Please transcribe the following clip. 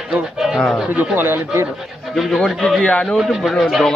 Tuh. Itu jukung alih-alih tu. Jukung di anu tu bener dong.